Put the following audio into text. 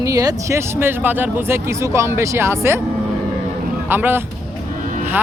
নিয়ে শেষমেশ বাজার বুঝে কিছু কম বেশি আছে। আমরা।